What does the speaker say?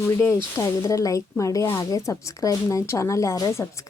Video ಇಷ್ಟ ಆಗಿದ್ರೆ like ಮಾಡಿ, ಹಾಗೆ ಸಬ್ಸ್ಕ್ರೈಬ್ ನನ್ನ ಚಾನಲ್ ಯಾರೇ ಸಬ್ಸ್ಕ್ರೈಬ್.